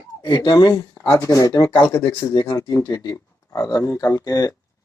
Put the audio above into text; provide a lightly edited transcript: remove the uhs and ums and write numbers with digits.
এটা আমি আজকে না, এটা আমি কালকে দেখছি যে এখানে তিনটে ডিম। আর আমি কালকে